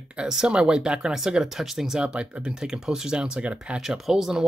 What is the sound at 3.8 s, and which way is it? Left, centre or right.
Speech, centre.